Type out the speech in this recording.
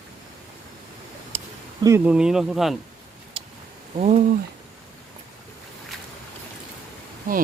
ลื่นตรงนี้เนาะทุกท่าน โอ้ย